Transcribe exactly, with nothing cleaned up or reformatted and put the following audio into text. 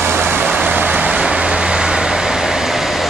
(no speech)